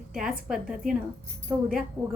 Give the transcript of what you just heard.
त्याच पद्धतीनं तो उद्या.